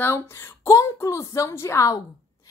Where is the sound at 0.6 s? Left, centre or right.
Left.